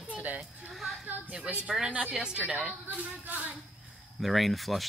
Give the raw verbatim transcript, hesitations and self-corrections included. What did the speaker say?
Today. It was burning up yesterday. The rain flushed.